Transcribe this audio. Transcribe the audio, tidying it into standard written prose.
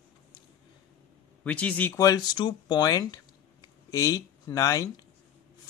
Which is equals to 0.89.